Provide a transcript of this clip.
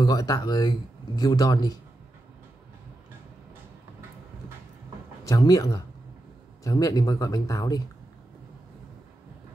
Gọi tạm Gyudon đi. Tráng miệng à? Tráng miệng thì mới gọi bánh táo đi.